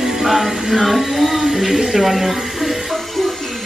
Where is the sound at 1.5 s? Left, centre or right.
Centre.